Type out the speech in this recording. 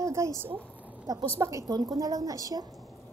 Guys, oh. Tapos bakiton ko na lang na siya.